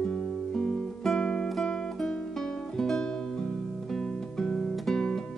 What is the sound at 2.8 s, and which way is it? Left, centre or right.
Music, centre.